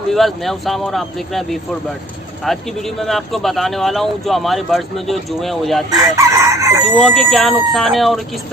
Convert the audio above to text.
Viewers, मैं उसामा और आप देख रहे हैं B4 birds. आज की वीडियो में मैं आपको बताने वाला हूँ जो हमारे बर्ड्स में जो जुएं हो जाती है, तो जुओं के क्या नुकसान है और किस